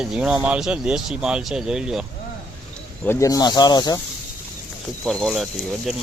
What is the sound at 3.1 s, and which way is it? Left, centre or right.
Speech, centre.